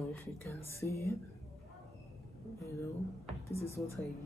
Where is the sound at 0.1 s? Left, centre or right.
Centre.